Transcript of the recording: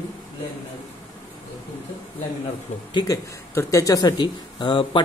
Laminar, तुमचं laminar flow, ठीक आहे. तर त्याच्यासाठी.